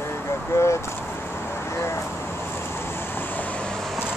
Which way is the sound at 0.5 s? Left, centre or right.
Left.